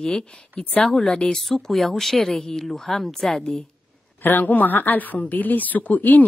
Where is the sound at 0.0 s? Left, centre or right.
Centre.